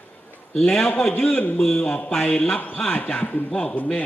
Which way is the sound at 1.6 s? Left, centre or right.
Centre.